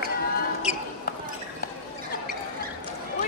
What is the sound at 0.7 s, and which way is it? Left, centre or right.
Basketball bounce, centre.